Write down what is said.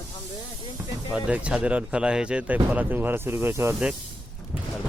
অর্ধেক ছাদের রড ফেলা হয়েছে, তাই পলাথিন ভরা শুরু করেছে অর্ধেক। আর।